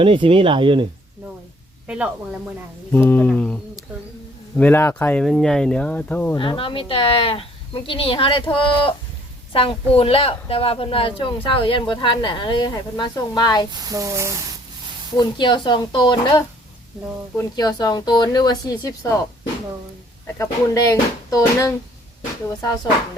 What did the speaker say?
อันนี้สิมีหลายอยู่นี่ โดยไปเลาะเบิ่งแล้วมื้อนั้นมีคนตัวนั้นเทิง เวลาไข่มันใหญ่เนี่ยโทษเนาะ เนาะมีแต่เมื่อกี้นี่เฮาได้โทรสั่งปูนแล้ว แต่ว่าเพิ่นว่าช่วงเช้ายันบ่ทันน่ะเลยให้เพิ่นมาส่งบ่าย โดย ปูนเขียวสองโตนเด้อ โดย ปูนเขียวสองโตนหรือว่า40ศอก โดย แล้วก็ปูนแดงโตนหนึงหรือว่า20ศอก.